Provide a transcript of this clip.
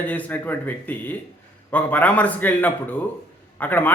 చేసినటువంటి వ్యక్తి ఒక పరామర్శకు వెళ్ళినప్పుడు అక్కడ.